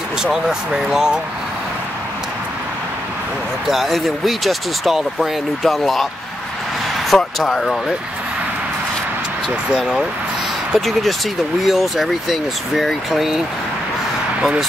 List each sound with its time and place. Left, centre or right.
0.2 s speech: centre
3.6 s speech: centre
7.1 s speech: centre
10.7 s speech: centre